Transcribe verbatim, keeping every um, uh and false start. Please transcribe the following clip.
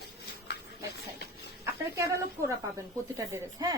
Back side আপনারা catalogue করা পাবেন প্রতিটা ড্রেস, হ্যাঁ।